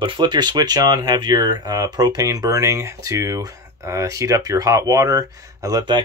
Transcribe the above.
But flip your switch on, have your propane burning to heat up your hot water. I let that